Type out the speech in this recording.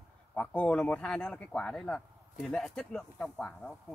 Quả cồ là một, hai nữa là cái quả đấy là tỷ lệ chất lượng trong quả nó không.